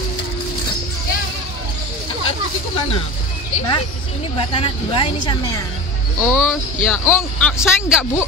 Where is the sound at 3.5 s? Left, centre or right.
Centre.